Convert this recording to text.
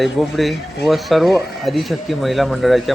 बोबडे व सर्व आदिशक्ती महिला मंडळाच्या.